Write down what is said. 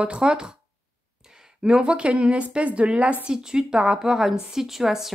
Votre autre. Mais on voit qu'il y a une espèce de lassitude par rapport à une situation.